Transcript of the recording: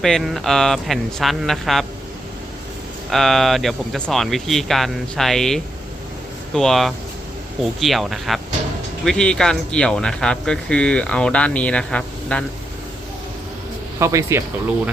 เป็นแผ่นชั้นนะครับ เดี๋ยวผมจะสอนวิธีการใช้ ตัว หูเกี่ยวนะครับ วิธีการเกี่ยวนะครับก็คือเอาด้านนี้นะครับ ด้าน เข้าไปเสียบกับรูนะ